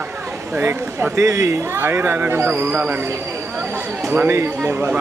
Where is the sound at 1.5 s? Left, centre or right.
Right.